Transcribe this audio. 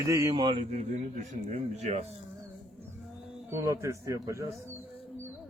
İmal edildiğini düşündüğüm bir cihaz. Tuğla testi yapacağız.